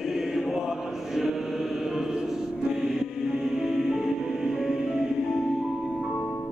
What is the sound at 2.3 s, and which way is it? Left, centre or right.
Music, centre.